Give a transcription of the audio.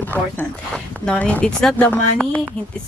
Important. No, it's not the money, it's